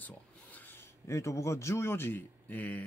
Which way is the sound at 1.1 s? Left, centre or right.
Left.